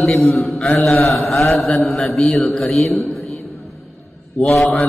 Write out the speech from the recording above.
على هذا النبي الكريم وعلى.